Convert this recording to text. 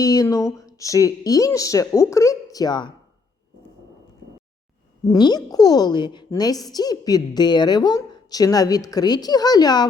Чи інше укриття. Ніколи не стій під деревом чи на відкритій галявині.